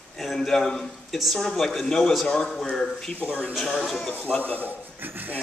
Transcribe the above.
And it's sort of like the Noah's Ark where people are in charge of the flood level.